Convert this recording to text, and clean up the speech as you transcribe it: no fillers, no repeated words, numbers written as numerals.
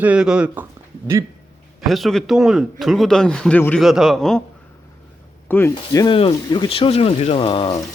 새가 네 뱃속에 똥을 들고 다니는데 우리가 다 어? 그 얘네는 이렇게 치워주면 되잖아.